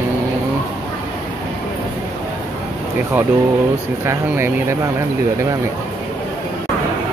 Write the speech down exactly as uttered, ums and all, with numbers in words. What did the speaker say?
เดี๋ยวขอดูสินค้าข้างในมีอะไรบ้างนะเหลือได้บ้างเนี่ย